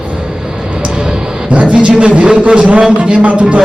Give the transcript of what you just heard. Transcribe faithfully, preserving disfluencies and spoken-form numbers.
Jak widzimy, wielkość rąk nie ma tutaj.